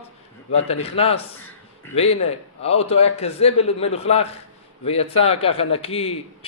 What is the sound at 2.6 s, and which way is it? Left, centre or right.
A man's voice, centre.